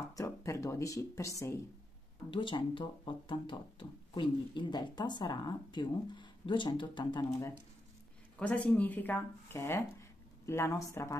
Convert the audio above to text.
4 per 12 per 6, 288. Quindi il delta sarà più 289. Cosa significa? Che la nostra parte